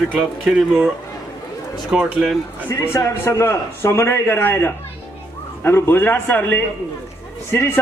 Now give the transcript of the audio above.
Club Kirriemuir, Scotland. Shri सरसँग समन्वय गराएर हाम्रो भोजराज सरले श्री।